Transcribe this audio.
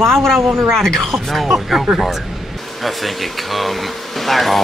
Why would I want to ride a golf cart? No, a go-kart. I think it come.